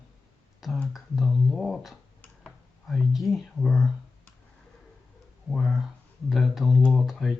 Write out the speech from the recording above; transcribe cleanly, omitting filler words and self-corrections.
Так, download ID, where the download.